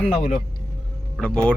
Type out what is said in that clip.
ഉണ്ടാവുമല്ലോ. ഇവിടെ.